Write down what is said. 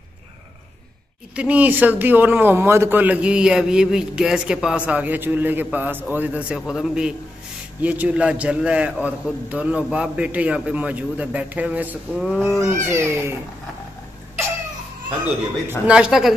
इतनी सर्दी और मोहम्मद को लगी हुई है, अब ये भी गैस के पास आ गया, चूल्हे के पास, और इधर से खुदम भी ये चूल्हा जल रहा है और खुद दोनों बाप बेटे यहाँ पे मौजूद है, बैठे हुए सुकून से। ठंड हो रही है भाई, नाश्ता कर।